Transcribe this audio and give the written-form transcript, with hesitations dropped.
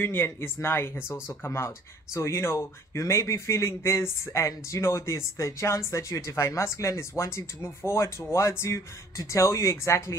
Union is nigh has also come out. So, you know, you may be feeling this, and, you know, there's the chance that your divine masculine is wanting to move forward towards you to tell you exactly.